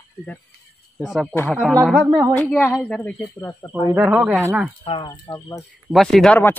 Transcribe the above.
इधर ये सबको हटाना है। अब लगभग में हो ही गया है। इधर देखिए पूरा सफाई। वो इधर हो गया है ना? हाँ, अब बस इधर बचा।